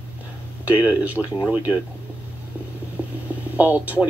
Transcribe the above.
Data is looking really good. All 20.